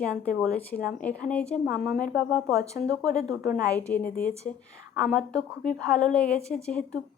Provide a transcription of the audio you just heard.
আনতে বলেছিলাম। এখানে এই যে মামামের বাবা পছন্দ করে দুটো নাইটি এনে দিয়েছে। আমার তো খুবই ভালো লেগেছে, যেহেতু।